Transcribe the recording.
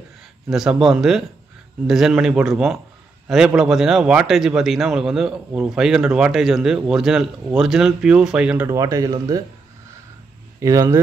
இந்த சப்பை வந்து டிசைன் பண்ணி போட்டிருப்போம். அதே போல் பார்த்தீங்கன்னா வாட்டேஜ் பார்த்தீங்கன்னா உங்களுக்கு வந்து ஒரு 500 வாட்டேஜ் வந்து ஒரிஜினல் பியூர் 500 வாட்டேஜில் வந்து இது வந்து.